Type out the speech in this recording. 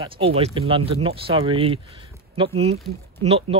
That's always been London, not Surrey, not